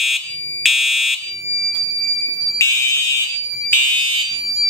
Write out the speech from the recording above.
(no speech)